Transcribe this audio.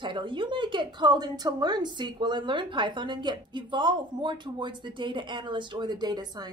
Title. You might get called in to learn SQL and learn Python and evolve more towards the data analyst or the data scientist.